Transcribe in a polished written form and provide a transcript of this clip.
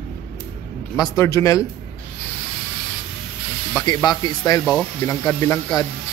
Master Junel. Baki-baki style ba oh? Bilangkad-bilangkad.